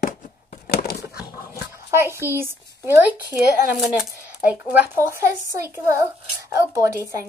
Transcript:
Alright, he's really cute, and I'm gonna like rip off his like little body thing.